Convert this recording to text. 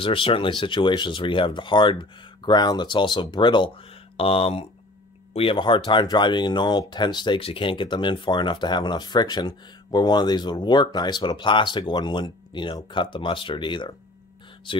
There's certainly situations where you have hard ground that's also brittle. We have a hard time driving in normal tent stakes. You can't get them in far enough to have enough friction, where one of these would work nice, but a plastic one wouldn't, cut the mustard either. So